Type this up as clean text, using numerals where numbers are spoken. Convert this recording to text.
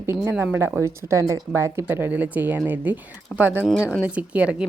പിന്നെ നമ്മുടെ ഒഴിച്ചുകൂട്ടാന്റെ ബാക്കി പരിപാടികൾ ചെയ്യാമെന്ന് കരുതി. അപ്പോൾ അതങ്ങ് ഒന്ന് ചിക്കി ഇറക്കി.